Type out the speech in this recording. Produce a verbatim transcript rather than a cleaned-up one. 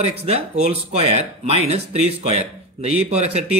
X the whole square minus three square. இந்த e power X D.